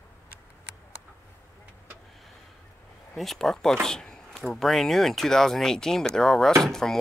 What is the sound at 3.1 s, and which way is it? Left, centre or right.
Speech, centre.